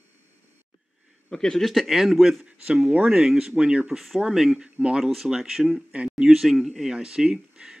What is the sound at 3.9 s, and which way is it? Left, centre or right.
Speech, centre.